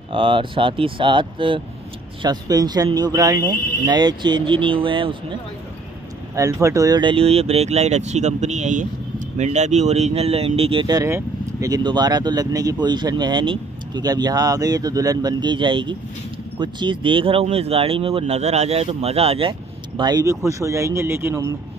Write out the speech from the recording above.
और साथ ही साथ suspension new brand है, नए चेंज ही नहीं हुए हैं उसमें। अल्फ़ा टोयो डली हुई है, ब्रेक लाइट अच्छी कंपनी है ये। मिंडा भी ओरिजिनल इंडिकेटर है, लेकिन दोबारा तो लगने की पोजीशन में है नहीं, क्योंकि अब यहाँ आ गई है तो दुल्हन बन के ही जाएगी। कुछ चीज़ देख रहा हूँ मैं इस गाड़ी में, वो नज़र आ जाए तो मज़ा आ जाए, भाई भी खुश हो जाएंगे। लेकिन।